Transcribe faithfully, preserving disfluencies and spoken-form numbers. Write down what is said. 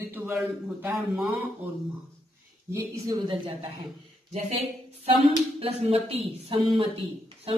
वर्ण होता है म और म, ये इसमें बदल जाता है। जैसे सम प्लस मति सम्मति, सम।